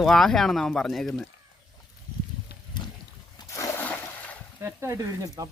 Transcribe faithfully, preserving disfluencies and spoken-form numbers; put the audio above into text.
വാഹയാണെന്ന് അവൻ പറഞ്ഞേക്കുന്നത്. സെറ്റായിട്ട് വിരിഞ്ഞിട്ടുണ്ട്.